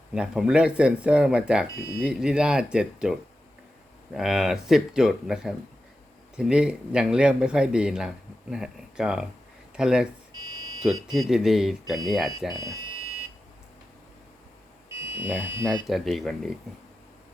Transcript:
นะผมเลือกเซ็นเซอร์มาจาก LiDAR 7 จุด10 จุดนะครับ ทีนี้ยังเลือกไม่ค่อยดีนะก็ถ้าเลือก จุดที่ดีๆกว่านี้อาจจะนะน่าจะดีกว่านี้